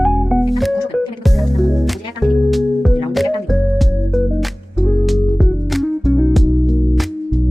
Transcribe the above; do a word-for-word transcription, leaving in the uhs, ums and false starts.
এক টান ঘষো কেন? রাউন্ড এক টান দিব।